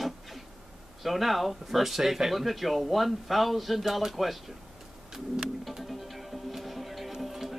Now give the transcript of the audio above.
So now, The first safe let's take a look haven. at your $1,000 question.